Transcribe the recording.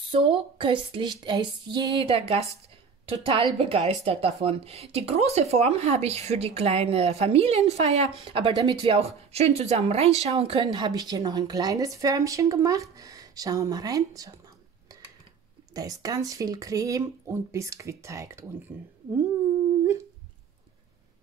So köstlich, da ist jeder Gast total begeistert davon. Die große Form habe ich für die kleine Familienfeier, aber damit wir auch schön zusammen reinschauen können, habe ich hier noch ein kleines Förmchen gemacht. Schauen wir mal rein. Schaut mal. Da ist ganz viel Creme und Biskuitteig unten.